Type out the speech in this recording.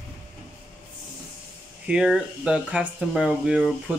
Here, the customer will put